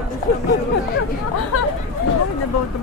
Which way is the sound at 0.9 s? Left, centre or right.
Left.